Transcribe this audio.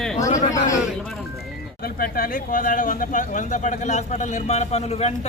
మొదలు పెట్టాలి. కోదాడ 100 పడకల హాస్పిటల్ నిర్మాణ పనులు వెంటనే.